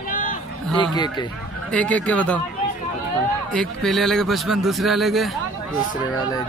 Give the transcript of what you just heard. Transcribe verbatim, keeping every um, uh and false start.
हाँ। एक एक एक एक के बताओ। एक पहले वाले के पचपन, दूसरे वाले के दूसरे वाले।